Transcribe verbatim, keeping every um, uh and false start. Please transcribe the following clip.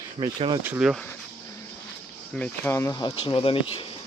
Mekan açılıyor. Mekanı açılmadan ilk.